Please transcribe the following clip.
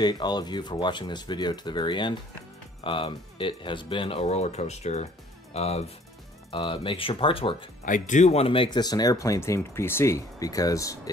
Appreciate all of you for watching this video to the very end. It has been a roller coaster of making sure parts work. I do want to make this an airplane themed PC because